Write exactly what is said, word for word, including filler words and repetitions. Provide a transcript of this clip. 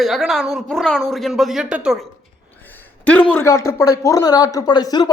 அகநானூறு, புறநானூறு என்பது எட்டு தொகை. திருமுருகாற்றுப்படை, பொருநர் ஆற்றுப்படை, சிறு.